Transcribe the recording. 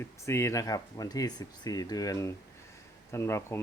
14 นะครับ วันที่ 14 เดือน ธันวาคม